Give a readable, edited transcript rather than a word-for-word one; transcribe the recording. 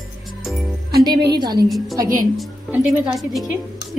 अंडे में ही डालेंगे। अगेन अंडे में डाल के देखिए।